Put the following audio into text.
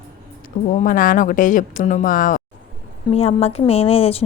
ఓ మా నాన్న ఒకటే చెప్తుండు, మీ అమ్మకి మేమే తెచ్చినాం.